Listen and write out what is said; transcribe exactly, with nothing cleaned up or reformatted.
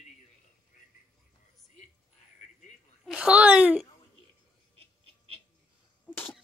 What?